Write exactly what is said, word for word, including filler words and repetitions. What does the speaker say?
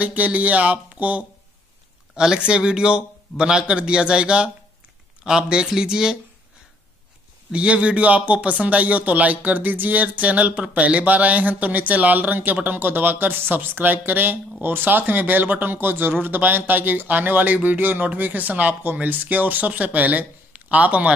के लिए आपको अलग से वीडियो बनाकर दिया जाएगा, आप देख लीजिए। ये वीडियो आपको पसंद आई हो तो लाइक कर दीजिए। चैनल पर पहली बार आए हैं तो नीचे लाल रंग के बटन को दबाकर सब्सक्राइब करें और साथ में बेल बटन को ज़रूर दबाएं ताकि आने वाली वीडियो नोटिफिकेशन आपको मिल सके और सबसे पहले आप हमारे।